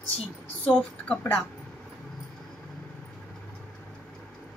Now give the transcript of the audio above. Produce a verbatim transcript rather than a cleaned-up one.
अच्छी सॉफ्ट कपड़ा।